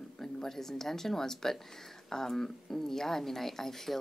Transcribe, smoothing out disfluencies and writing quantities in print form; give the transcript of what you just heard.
And what his intention was. But yeah, I mean, I feel